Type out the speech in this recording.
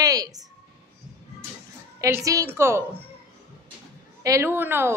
El 5, el 1.